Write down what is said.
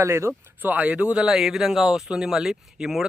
లేదు. సో ఆ ఎదుగుదల ఏ విధంగా వస్తుంది మళ్ళీ ఈ మూడో